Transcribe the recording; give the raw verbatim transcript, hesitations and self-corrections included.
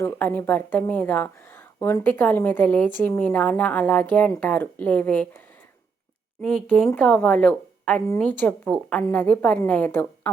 అని భర్త మీద ఒంటికాలు మీద లేచి, మీ నాన్న అలాగే అంటారు లేవే, నీకేం కావాలో అన్నీ చెప్పు అన్నది పరిణయతో.